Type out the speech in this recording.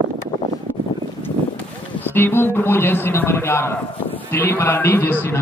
Shibu Murmu jersey number 11, Dilip Marandi jersey.